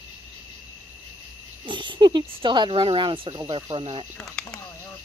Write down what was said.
Still had to run around and circle there for a minute.